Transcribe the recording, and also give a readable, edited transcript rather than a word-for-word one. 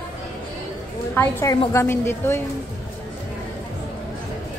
High chair mo gamin dito eh.